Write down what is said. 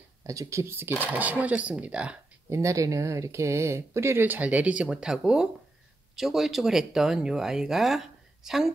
아주 깊숙이 잘 심어졌습니다. 옛날에는 이렇게 뿌리를 잘 내리지 못하고 쭈글쭈글했던 요 아이가